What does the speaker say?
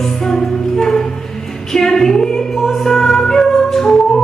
Kiedy pozabił.